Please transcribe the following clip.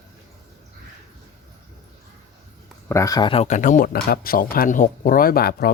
ราคาเท่ากันทั้งหมดนะครับ 2,600 บาทพร้อม